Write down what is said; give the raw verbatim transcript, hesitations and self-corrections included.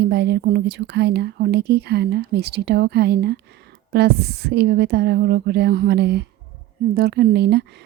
বাইরের কোনো কিছু খাই না, অনেকেই খায় না, মিষ্টিটাও খাই না। প্লাস এইভাবে তাড়াহুড়ো করে মানে দরকার নেই না।